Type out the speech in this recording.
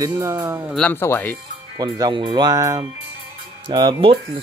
Đến 567. Còn dòng loa Bose.